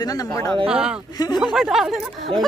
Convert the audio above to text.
देना, नंबर डाल देना। हाँ, नंबर डाल देना।